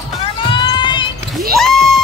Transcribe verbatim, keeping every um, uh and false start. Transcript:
Carmine!